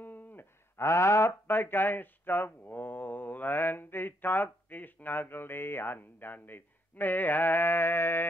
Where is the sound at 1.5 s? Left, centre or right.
Left.